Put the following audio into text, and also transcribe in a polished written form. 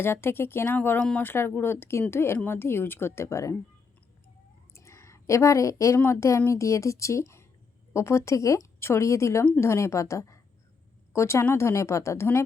বাজার থেকে কেনা গরম মশলার গুঁড়ো কিন্তু এর মধ্যে ইউজ করতে পারেন। এবারে এর মধ্যে আমি দিয়ে দিচ্ছি, ওপর থেকে ছড়িয়ে দিলাম ধনে পাতা, কোচানো ধনে পাতা। ধনে।